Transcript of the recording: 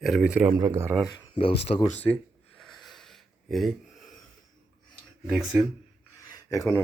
এর ভিতরে আমরা গাড়ার ব্যবস্থা করছি। এই দেখছেন, এখন।